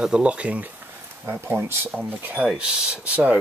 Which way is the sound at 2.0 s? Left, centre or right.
Right.